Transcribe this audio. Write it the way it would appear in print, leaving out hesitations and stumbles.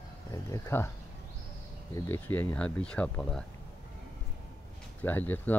ये देखा, ये देखिए यहाँ बिछा पड़ा है, चाहे जितना।